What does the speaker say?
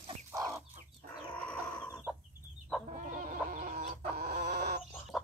(no speech)